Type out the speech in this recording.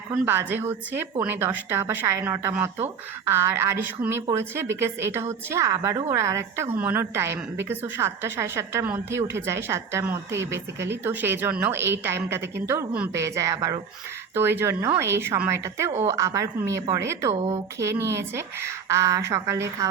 এখন বাজে হচ্ছে 9:45 বা 9:30 মতো। আর আরিশ ঘুমিয়ে পড়েছে, because এটা হচ্ছে আবারও ওর আর একটা ঘুমানোর টাইম, because ও 7টা 7:30টার মধ্যেই উঠে যায়, 7টার মধ্যেই বেসিক্যালি। তো সেই জন্য এই টাইমটাতে কিন্তু ওর ঘুম পেয়ে যায় আবারও। তো ওই জন্য এই সময়টাতে ও আবার ঘুমিয়ে পড়ে। তো ও খেয়ে নিয়েছে, আর সকালে খাওয়া।